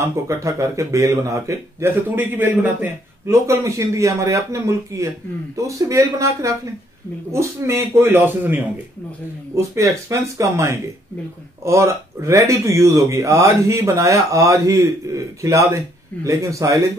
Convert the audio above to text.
को इकट्ठा करके बेल बना के, जैसे तूड़ी की बेल बनाते हैं, लोकल मशीनरी है, हमारे अपने मुल्क की है, तो उससे बेल बना के रख लें, उसमें कोई लॉसेस नहीं होंगे, उस पे एक्सपेंस कम आएंगे और ready to use होगी। आज ही बनाया, आज ही खिला दें। लेकिन साइलेज।